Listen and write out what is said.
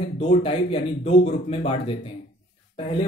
दो टाइप यानी दो ग्रुप में बांट देते हैं। पहले